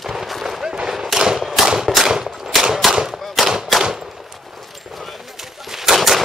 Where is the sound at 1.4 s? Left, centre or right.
Centre.